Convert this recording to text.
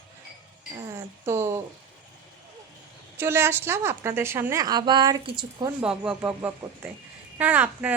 তো চলে আসলাম আপনাদের সামনে আবার কিছুক্ষণ বক বক বক বক করতে, কারণ আপনারা।